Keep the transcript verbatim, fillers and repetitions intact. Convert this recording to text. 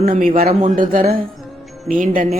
பௌர்ணமி வரம் ஒன்று தர நீண்ட.